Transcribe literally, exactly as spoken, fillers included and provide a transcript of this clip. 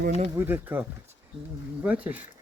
Воно буде капати. Бачиш?